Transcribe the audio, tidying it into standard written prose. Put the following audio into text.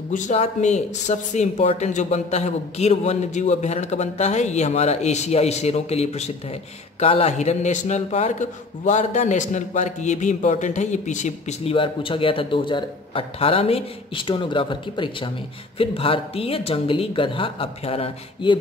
गुजरात में सबसे इम्पोर्टेंट जो बनता है वो गिर वन्य जीव अभ्यारण्य का बनता है, ये हमारा एशियाई शेरों के लिए प्रसिद्ध है। काला हिरन national park, Wardha national park, ये भी इम्पोर्टेंट है, ये पीछे पिछली बार पूछा गया था 2018 में स्टेनोग्राफर की परीक्षा में। फिर भारतीय जंगली गधा अभ्यारण्य, ये